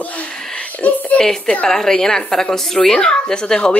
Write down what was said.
Para rellenar, para construir, de esos de Hobby.